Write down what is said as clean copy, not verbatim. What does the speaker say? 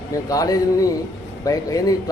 మేము కాలేజీని బయట ఏంది.